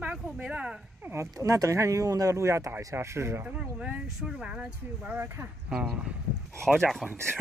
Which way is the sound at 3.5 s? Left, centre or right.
Centre.